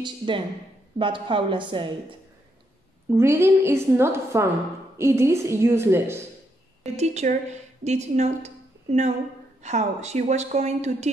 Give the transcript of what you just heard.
Them, but Paula said, "Reading is not fun, it is useless." The teacher did not know how she was going to teach.